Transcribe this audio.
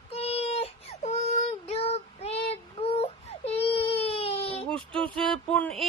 Gusto cellphone.